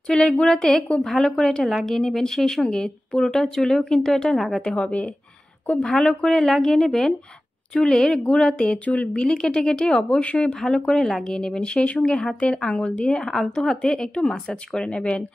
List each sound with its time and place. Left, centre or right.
0.0 s speech: centre
4.6 s speech: centre
8.8 s speech: left
9.2 s speech: left
10.1 s speech: left
10.5 s speech: centre
11.3 s speech: centre
13.2 s speech: centre; by 15.2 s left